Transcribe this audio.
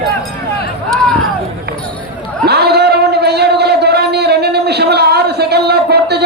నాలుగో రౌండ్ 1000 అడుగుల దూరాన్ని 2 నిమిషముల 6 సెకండ్లో పూర్తి.